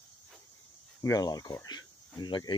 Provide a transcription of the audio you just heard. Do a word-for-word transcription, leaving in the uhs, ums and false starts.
We got a lot of cars. There's like eight.